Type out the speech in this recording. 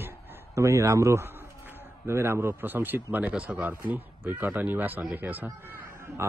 एकदमै राम्रो प्रशंसित बनेको छ घर पनि, भुइँकट निवास भनेर लेखेको छ।